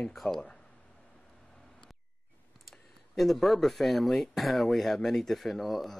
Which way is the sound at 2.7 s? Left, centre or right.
Centre.